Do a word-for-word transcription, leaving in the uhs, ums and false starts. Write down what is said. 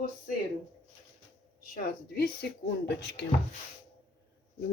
Сиру. Зараз, дві секундочки.